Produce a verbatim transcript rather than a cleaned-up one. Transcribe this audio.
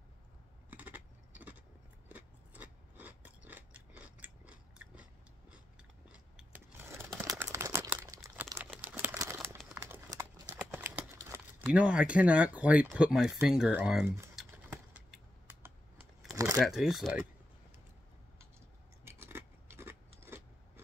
You know, I cannot quite put my finger on what that tastes like.